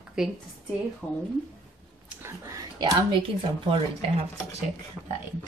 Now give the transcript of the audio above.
Going to stay home. Yeah, I'm making some porridge. I have to check that.